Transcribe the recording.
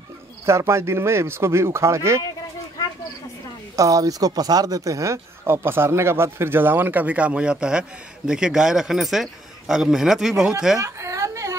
4-5 दिन में इसको भी उखाड़ के अब इसको पसार देते हैं और पसारने के बाद फिर जलावन का भी काम हो जाता है। देखिए गाय रखने से अगर मेहनत भी बहुत है।